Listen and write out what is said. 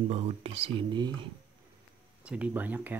Baut di sini jadi banyak ya.